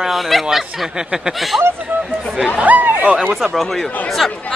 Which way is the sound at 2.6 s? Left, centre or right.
Right.